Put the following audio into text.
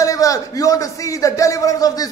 Deliver. We want to see the deliverance of this.